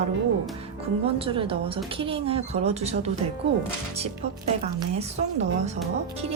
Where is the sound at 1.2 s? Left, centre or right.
Centre.